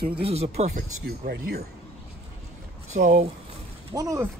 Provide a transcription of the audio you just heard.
This is a perfect scute right here. So one of the